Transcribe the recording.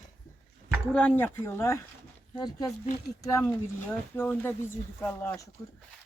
Kur'an yapıyorlar. Herkes bir ikram veriyor. Bir onda biz yedik Allah'a şükür.